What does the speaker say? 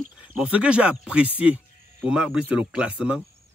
Bon, ce que j'ai apprécié pour Marc Brys, c'est le classement.